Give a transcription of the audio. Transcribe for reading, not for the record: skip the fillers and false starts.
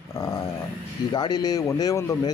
ಈ ಗಾಡೀಲಿ ಒಂದೇ ಒಂದು.